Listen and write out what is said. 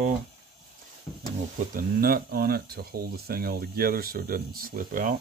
And we'll put the nut on it to hold the thing all together so it doesn't slip out.